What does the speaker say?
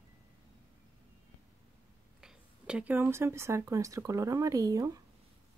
Ya que vamos a empezar con nuestro color amarillo.